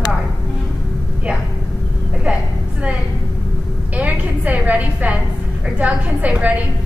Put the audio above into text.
Guard. Yeah. Okay, so then Aaron can say ready fence, or Doug can say ready.